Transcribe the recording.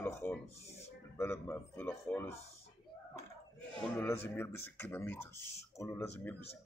خالص، البلد مقفلة خالص، كله لازم يلبس الكماميتس، كله لازم يلبس.